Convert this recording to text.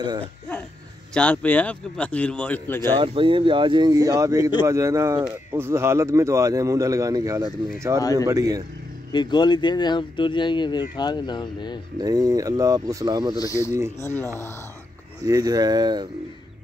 4 रुपये है आपके पास? फिर मोड़ लगा। 4 पहिए भी आ जाएंगी। आप एक दफ़ा जो है ना उस हालत में तो आ जाएं, मुंडा लगाने की हालत में। 4 रुपये बड़ी है। फिर गोली दे दे, हम टुर जाएंगे, फिर उठा लेना हमने। नहीं, अल्लाह आपको सलामत रखे जी। अल्लाह। ये जो है।